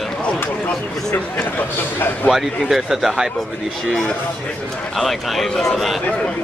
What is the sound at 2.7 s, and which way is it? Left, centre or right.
Speech, centre.